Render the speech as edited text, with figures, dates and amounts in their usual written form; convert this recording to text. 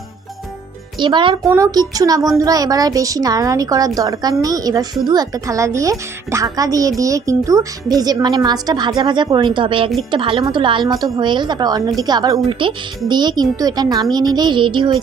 এবার আর কোনো কিচ্ছু না বন্ধুরা, এবার আর বেশি নাড়ানাড়ি করার দরকার নেই। এবার শুধু একটা থালা দিয়ে ঢাকা দিয়ে দিয়ে কিন্তু ভেজে মানে মাছটা ভাজা ভাজা করে নিতে হবে। একদিকটা ভালো মতো লাল মতো হয়ে গেলে তারপর অন্যদিকে আবার উল্টে দিয়ে কিন্তু এটা নামিয়ে নিলেই রেডি হয়ে।